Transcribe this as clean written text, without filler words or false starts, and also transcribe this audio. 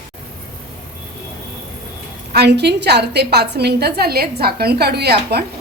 आणखीन 4 ते 5 मिनिटं झाली आहेत, झाकण काढूया आपण.